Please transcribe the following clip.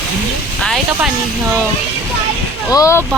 आहे का पाणी? हो. ओ.